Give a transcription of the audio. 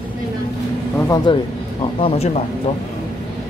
我们放这里，好，那我们去买，走。